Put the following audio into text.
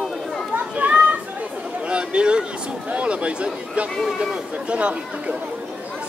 Voilà, mais ils sont au courant là-bas, ils garderont les gamins. Ça marche, d'accord.